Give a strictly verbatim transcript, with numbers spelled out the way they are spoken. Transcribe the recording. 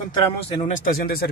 Encontramos en una estación de servicio.